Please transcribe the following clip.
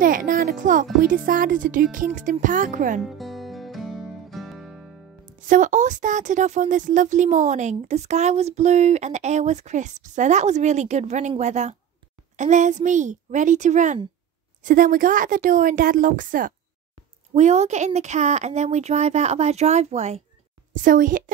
At 9 o'clock, we decided to do Kingston Parkrun. So it all started off on this lovely morning. The sky was blue and the air was crisp, so that was really good running weather. And there's me, ready to run. So then we go out the door and Dad locks up. We all get in the car and then we drive out of our driveway. So we hit the